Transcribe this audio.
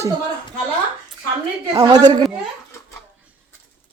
তোমার থালা সামনের যে আমাদের।